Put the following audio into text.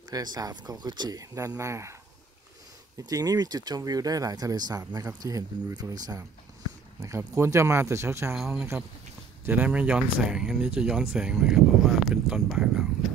ทะเลสาบคาวากุจิด้านหน้า จริงๆนี่มีจุดชมวิวได้หลายทะเลสาบนะครับ ที่เห็นเป็นวิวทะเลสาบ นะครับ ควรจะมาแต่เช้าๆนะครับ จะได้ไม่ย้อนแสง อันนี้จะย้อนแสงหน่อยครับเพราะว่าเป็นตอนบ่ายแล้ว